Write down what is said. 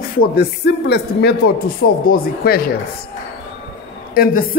For the simplest method to solve those equations. And the